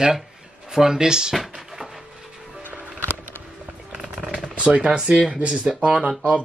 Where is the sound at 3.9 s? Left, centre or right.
Right.